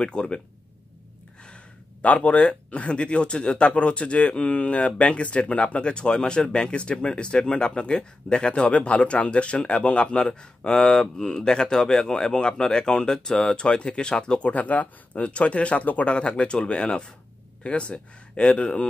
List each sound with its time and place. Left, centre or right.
0.0 s speech: left
1.4 s speech: left
8.6 s speech: left